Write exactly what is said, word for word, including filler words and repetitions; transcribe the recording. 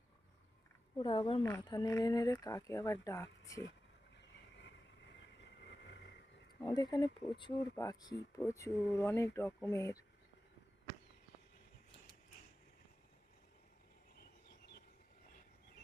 ওরা আবার মাথা নেড়ে নেড়ে কাকে আবার ডাকছে। আমাদের এখানে প্রচুর পাখি, প্রচুর, অনেক রকমের।